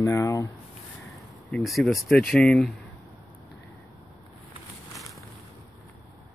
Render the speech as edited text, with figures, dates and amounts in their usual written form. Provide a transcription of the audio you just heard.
Now you can see the stitching.